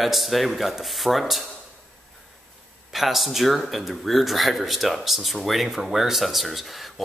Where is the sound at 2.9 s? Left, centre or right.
Centre.